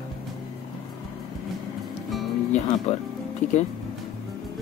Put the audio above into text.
यहाँ पर, ठीक है।